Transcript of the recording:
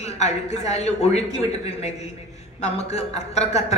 അഴുക്ക് ചാലിൽ ഒഴുക്കി വിട്ടിട്ടുണ്ടെങ്കിൽ നമുക്ക് അത്രക്കത്ര.